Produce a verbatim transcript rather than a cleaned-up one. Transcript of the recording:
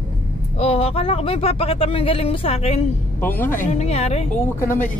Oh, akala ko ba ipapakita mo yung galing mo sa akin? Oo nga eh. Ano nangyari? Oo, huwag ka na.